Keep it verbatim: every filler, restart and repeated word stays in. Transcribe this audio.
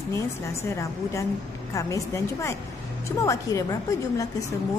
Isnin, Selasa, Rabu dan Khamis dan Jumaat. Cuba awak kira berapa jumlah kesemua.